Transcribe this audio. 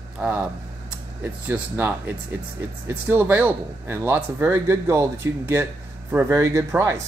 It's just not, it's still available, and lots of very good gold that you can get for a very good price.